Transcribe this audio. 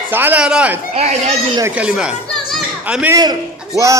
تعالى يا رائد، قاعد هذه الكلمات. أمير.